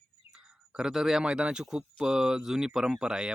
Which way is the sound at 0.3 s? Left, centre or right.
Centre.